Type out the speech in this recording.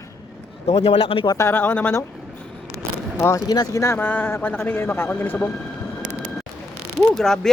Tungod nga wala kami kwarta ra, oh, naman, oh. Oh, sige na, sige na, makuan na kami kay makaon kami subong. Woo, grabe.